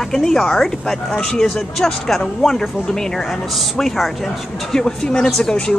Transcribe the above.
In the yard, but she has just got a wonderful demeanor and a sweetheart. And a few minutes ago she